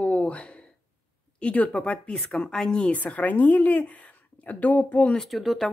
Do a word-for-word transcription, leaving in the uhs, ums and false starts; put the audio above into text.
Идет по подпискам, они сохранили до полностью до того,